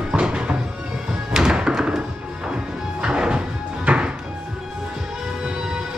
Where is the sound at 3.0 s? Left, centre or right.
Right.